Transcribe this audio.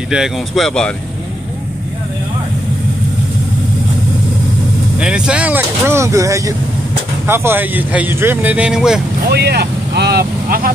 Daggone square body. Yeah, they are. And it sounds like it run good. How far have you driven it anywhere? Oh yeah, I have.